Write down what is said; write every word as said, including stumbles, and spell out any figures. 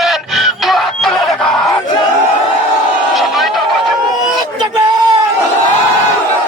দু হাত তুলে দেখান। সম্মানিত উপস্থিতি।